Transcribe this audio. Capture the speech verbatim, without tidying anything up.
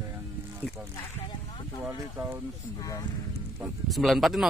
Yang nonton. Kecuali tahun sembilan puluh empat. sembilan puluh empat itu.